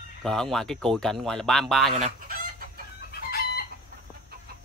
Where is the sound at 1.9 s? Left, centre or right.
Right.